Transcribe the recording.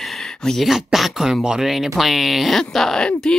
Og you got back home water in the plant.